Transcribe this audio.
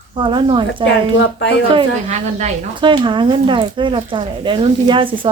พอแล้วหน่อยใจ รับจ้างทั่วไป เคย เคยหาเงินได้เนาะ เคยหาเงินได้เคยรับจ้างได้เดี๋ยวนนทิยาสิส